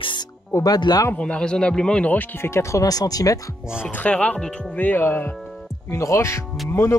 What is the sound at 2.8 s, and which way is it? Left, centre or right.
Speech, left.